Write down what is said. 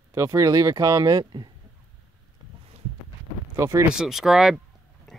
Feel free to leave a comment. Feel free to subscribe.